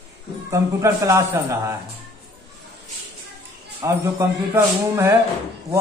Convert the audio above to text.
Computer class चल रहा है और जो कंप्यूटर रूम है वो।